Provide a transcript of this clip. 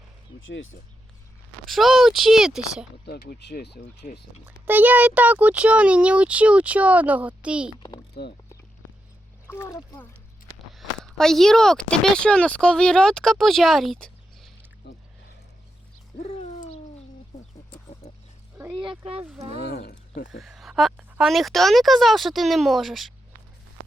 Учися. Що учитися? Отак учися, учися. Та я і так учений, не учи ученого, ти. Отак. Коропа. Огірок, тебе що, на сковородка пожарить? Ура! А я казав. Да. А ніхто не казав, що ти не можеш?